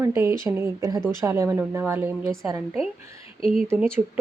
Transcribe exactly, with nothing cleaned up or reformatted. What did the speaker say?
అంటే శని గ్రహ దోషాలు ఏమైనా ఉన్న వాళ్ళు ఏం చేస్తారంటే ఈ తుని చుట్టూ.